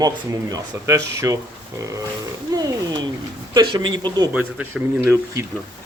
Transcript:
Максимум м'яса. Те, що мені подобається, те, що мені необхідно.